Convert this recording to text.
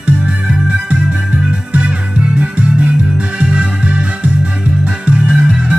(no speech)